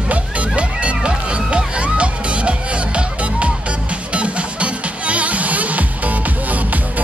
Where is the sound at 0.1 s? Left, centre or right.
Right.